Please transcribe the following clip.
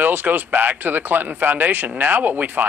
Mills goes back to the Clinton Foundation. Now what we find.